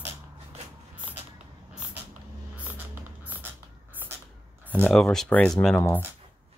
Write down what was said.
And the overspray is minimal.